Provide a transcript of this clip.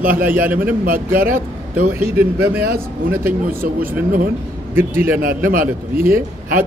ላይ ያለምንም ማጋራት ተውሂድን በመያዝ እውነተኞች ሰዎች ልንሆን ግድ ይለናል ማለት ነው። ይሄ።